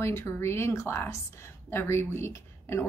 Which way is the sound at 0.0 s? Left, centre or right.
Left.